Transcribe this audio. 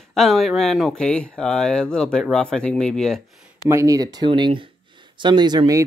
I don't know, it ran okay. A little bit rough. I think maybe it might need a tuning. Some of these are made.